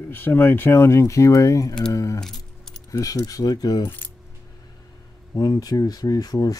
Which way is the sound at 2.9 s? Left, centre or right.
Left.